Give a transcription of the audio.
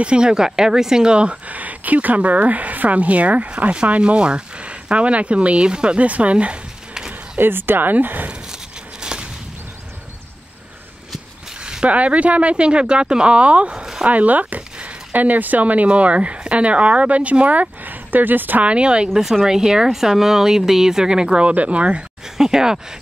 I think I've got every single cucumber from here. I find more. That one I can leave, but this one is done. But every time I think I've got them all, I look and there's so many more. And there are a bunch more. They're just tiny, like this one right here. So I'm gonna leave these. They're gonna grow a bit more. Yeah.